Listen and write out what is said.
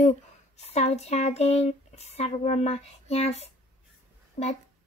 Saujadeng Sarvamaya.